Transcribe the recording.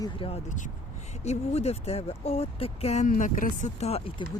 Грядочку. І буде в тебе от такенна красота, і ти будеш.